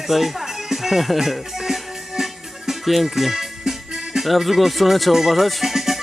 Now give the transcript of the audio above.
Tutaj. Pięknie. A w drugą stronę trzeba uważać.